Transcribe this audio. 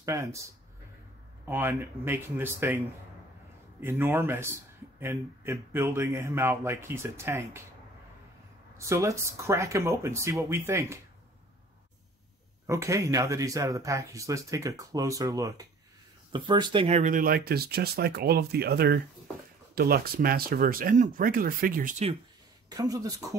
Expense on making this thing enormous and building him out like he's a tank. So let's crack him open, see what we think. Okay, now that he's out of the package, let's take a closer look. The first thing I really liked is, just like all of the other Deluxe Masterverse and regular figures too, comes with this cool